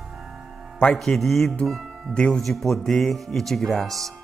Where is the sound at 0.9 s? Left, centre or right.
Centre.